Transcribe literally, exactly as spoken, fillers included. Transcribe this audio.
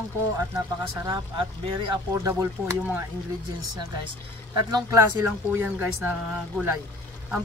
Po at napakasarap at very affordable po yung mga ingredients niya, guys. Tatlong klase lang po yan, guys, na gulay. Ang